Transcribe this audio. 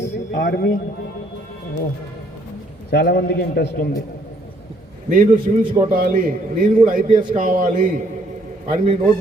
Army, ఓ, చాలా మందికి interest ఉంది. నేను సివిల్స్ కొట్టాలి, నేను కూడా ఐపీఎస్ కావాలి అని మీ నోట్.